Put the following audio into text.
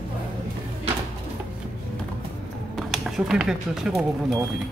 쇼핑백도 최고급으로 넣어드릴게요.